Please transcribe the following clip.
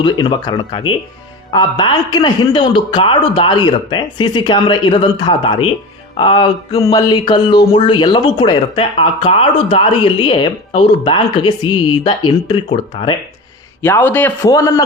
ಎನ್ನುವ ಕಾರಣಕ್ಕಾಗಿ ಆ ಬ್ಯಾಂಕಿನ ಹಿಂದೆ ಒಂದು ಕಾಡು ದಾರಿ ಇರುತ್ತೆ, CC camera ಇರದಂತಹ ದಾರಿ, ಮಲ್ಲಿ ಕಲ್ಲು ಮುಳ್ಳು ಎಲ್ಲವೂ ಕೂಡ ಇರುತ್ತೆ. ಆ ಕಾಡು ದಾರಿಯಲ್ಲಿಯೇ ಅವರು ಬ್ಯಾಂಕ್ಗೆ ಸೀದಾ ಎಂಟ್ರಿ ಕೊಡ್ತಾರೆ. ಯಾವುದೇ ಫೋನನ್ನು